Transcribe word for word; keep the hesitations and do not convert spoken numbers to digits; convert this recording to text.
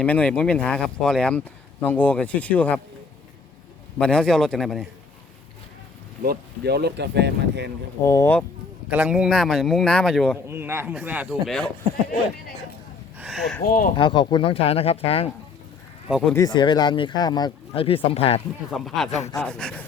แม่หน่วยบ่มีปัญหาครับพอแหลมน้องโอกับชิวๆครับ บัดนี้เขาสิเอารถจากไหนบัดนี้ รถเดี๋ยวรถกาแฟมาแทนครับ โอ้ กำลังมุ่งหน้ามามุ่งหน้ามาอยู่ มุ่งหน้ามุ่งหน้าถูกแล้วโอ้ย โคตรพ่อ เอาขอบคุณน้องชายนะครับช้าง ขอบคุณที่เสียเวลามีค่ามาให้พี่สัมผัส สัมภาษณ์สัมภาษณ์